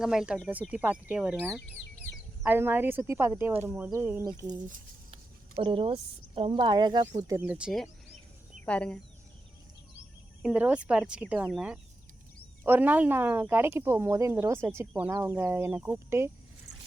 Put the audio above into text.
தங்கமயில் தோட்டத்தை சுற்றி பார்த்துட்டே வருவேன். அது மாதிரி சுற்றி பார்த்துட்டே வரும்போது இன்றைக்கி ஒரு ரோஸ் ரொம்ப அழகாக பூத்திருந்துச்சு பாருங்கள். இந்த ரோஸ் பறிச்சுக்கிட்டு வந்தேன். ஒரு நாள் நான் கடைக்கு போகும்போது இந்த ரோஸ் வச்சுட்டு போனேன். அவங்க என்னை கூப்பிட்டு.